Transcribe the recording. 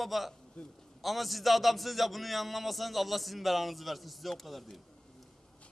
Baba. Ama siz de adamsınız ya, bunu anlamasanız Allah sizin belanızı versin. Size o kadar diyeyim.